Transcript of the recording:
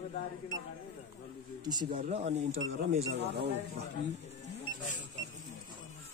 TC गरेर अनि inter गरेर मेजर गरौँ।